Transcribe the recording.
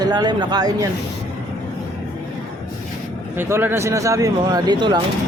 Ilalim, nakain yan. Eh, tulad ng sinasabi mo, dito lang.